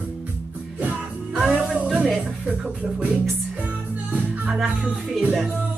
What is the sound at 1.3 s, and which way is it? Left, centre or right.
Music, centre.